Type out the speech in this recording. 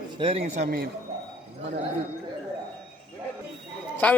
சரிங்க சாமி, ரொம்ப நன்றி. சாமி.